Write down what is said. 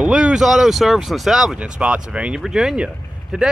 Lou's Auto Service and Salvage in Spottsylvania, Virginia. Today